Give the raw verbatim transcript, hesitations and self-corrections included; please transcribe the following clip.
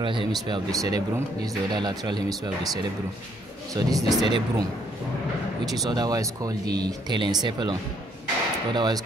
Hemisphere of the cerebrum. This is the other lateral hemisphere of the cerebrum. So this is the cerebrum, which is otherwise called the telencephalon, otherwise.